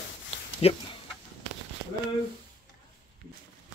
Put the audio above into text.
Yep. Hello?